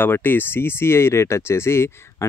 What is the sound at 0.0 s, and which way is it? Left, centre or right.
Speech, left.